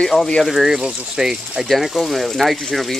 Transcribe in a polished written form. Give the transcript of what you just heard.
All the other variables will stay identical. The nitrogen will be